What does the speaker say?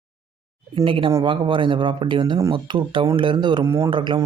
இன்றைக்கி நம்ம பார்க்க போகிற இந்த ப்ராப்பர்ட்டி வந்து மொத்தூர் டவுன்லேருந்து ஒரு 3.5 கிலோமீட்டர்.